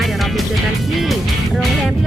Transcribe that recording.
เดี๋ยวเราไปเจอกันที่โรงแรมที่